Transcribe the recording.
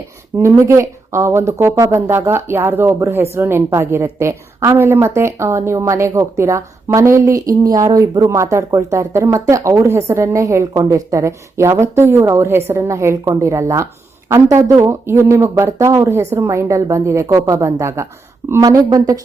ನಿಮಗೆ ಒಂದು ಕೋಪ ಬಂದಾಗ ಯಾರ್ದೋ ಒಬ್ಬರ ಹೆಸರು ನೆನಪಾಗಿರುತ್ತೆ. ಆಮೇಲೆ ಮತ್ತೆ ನೀವು ಮನೆಗೆ ಹೋಗ್ತೀರಾ, ಮನೆಯಲ್ಲಿ ಇನ್ಯಾರೋ ಇಬ್ಬರು ಮಾತಾಡ್ಕೊಳ್ತಾ ಇರ್ತಾರೆ, ಮತ್ತೆ ಅವ್ರ ಹೆಸರನ್ನೇ ಹೇಳ್ಕೊಂಡಿರ್ತಾರೆ. ಯಾವತ್ತೂ ಇವ್ರು ಅವ್ರ ಹೆಸರನ್ನ ಹೇಳ್ಕೊಂಡಿರಲ್ಲ. ಅಂಥದ್ದು ಇವ್ರು ನಿಮಗೆ ಬರ್ತಾ ಅವ್ರ ಹೆಸರು ಮೈಂಡಲ್ಲಿ ಬಂದಿದೆ ಕೋಪ ಬಂದಾಗ. ಮನೆಗೆ ಬಂದ ತಕ್ಷಣ.